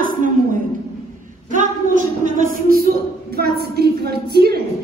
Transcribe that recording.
Моют. Как может на 823 квартиры?